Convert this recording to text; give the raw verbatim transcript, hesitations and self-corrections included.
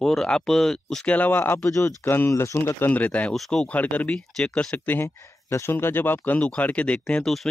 और आप उसके अलावा आप जो कंद लहसुन का कंद रहता है उसको उखाड़ कर भी चेक कर सकते हैं। लहसुन का जब आप कंद उखाड़ के देखते हैं तो उसमें।